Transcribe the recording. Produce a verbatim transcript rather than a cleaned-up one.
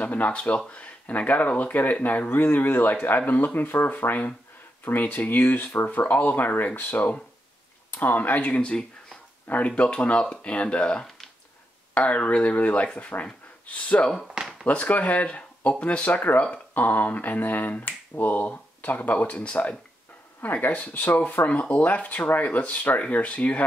Up in Knoxville, and I got a look at it and I really, really liked it. I've been looking for a frame for me to use for, for all of my rigs. So um, as you can see, I already built one up, and uh, I really, really like the frame. So let's go ahead, open this sucker up, um, and then we'll talk about what's inside. All right, guys, so from left to right, let's start here. So you have